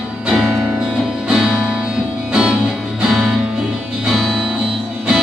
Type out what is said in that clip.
(no speech)